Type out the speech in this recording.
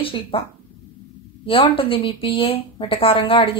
శిల్ప. ఏమంటుంది మీ పిఏ? వెటకారంగా అడిగింది.